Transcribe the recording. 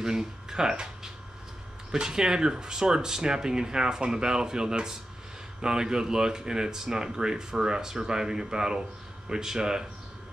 Cut. But you can't have your sword snapping in half on the battlefield. That's not a good look, and it's not great for surviving a battle, which